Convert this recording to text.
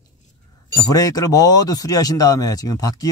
자, 브레이크를 모두 수리하신 다음에 지금 바퀴.